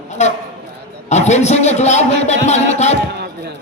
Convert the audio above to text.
ఆ ఫెన్సింగ్ లోపలికి పెట్టమని కాదు.